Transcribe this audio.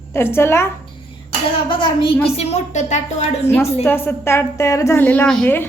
तर चला. चला बघा, मी किती मोठं ताट वाढून घेतले. मस्त असं ताट तयार झालेलं आहे.